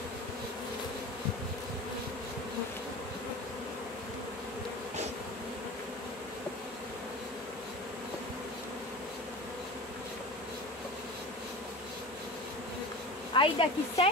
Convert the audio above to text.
Aí daqui